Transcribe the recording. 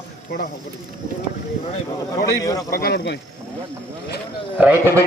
రైతు.